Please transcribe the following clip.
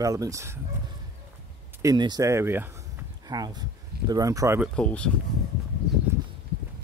Developments in this area have their own private pools.